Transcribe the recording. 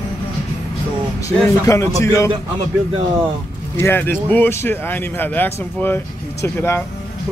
So see, when you come to Tito, I'm a builder. He had this bullshit. I ain't even have to ask him for it. He took it out.